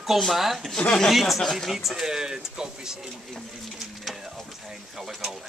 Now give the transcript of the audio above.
Komma, die niet te koop is in Albert Heijn, Galagal.